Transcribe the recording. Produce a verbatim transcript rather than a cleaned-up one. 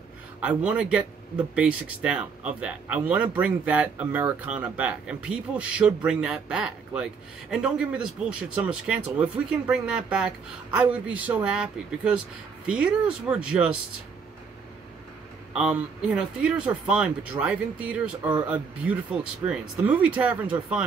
I want to get the basics down of that. I want to bring that Americana back, and people should bring that back. Like, and don't give me this bullshit summer's canceled. If we can bring that back, I would be so happy, because theaters were just, um, you know, theaters are fine, but drive-in theaters are a beautiful experience. The movie taverns are fine.